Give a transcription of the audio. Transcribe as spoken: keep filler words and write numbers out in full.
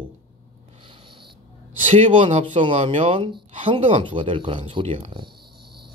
세 번 합성하면 항등함수가 될 거란 소리야.